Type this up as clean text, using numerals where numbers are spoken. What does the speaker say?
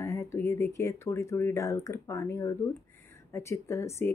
है। तो ये देखिए थोड़ी थोड़ी डालकर पानी और दूध अच्छी तरह से।